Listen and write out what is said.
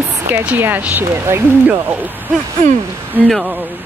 Sketchy ass shit. Like, no. Mm-mm. No.